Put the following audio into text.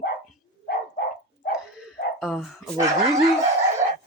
А в обіді.